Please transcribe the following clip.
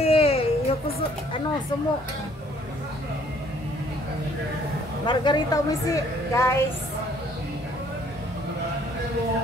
Yokoso, ano, sumo. Margarita Umisi, guys.